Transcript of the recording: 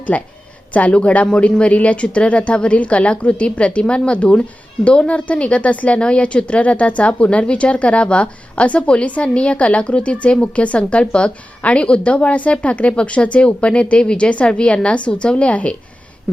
घातलाय. चालू घडामोडींवरील या चित्ररथावरील कलाकृती प्रतिमांमधून दोन अर्थ निघत असल्यानं या चित्ररथाचा पुनर्विचार करावा, असं पोलिसांनी या कलाकृतीचे मुख्य संकल्पक आणि उद्धव बाळासाहेब ठाकरे पक्षाचे उपनेते विजय साळवी यांना सुचवले आहे.